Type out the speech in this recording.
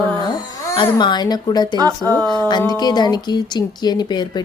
అది మా ఆయనకు కూడా తెలుసు, అందుకే దానికి చింకీ అని పేరు.